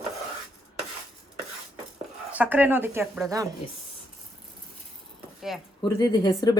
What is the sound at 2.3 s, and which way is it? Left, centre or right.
Speech, centre.